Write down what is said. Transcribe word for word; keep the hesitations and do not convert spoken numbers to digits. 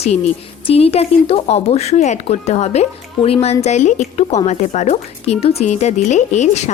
চিনি। চিনিটা কিন্তু অবশ্যই অ্যাড করতে হবে, পরিমাণ চাইলে একটু কমাতে পারো, কিন্তু চিনিটা দিলে এর।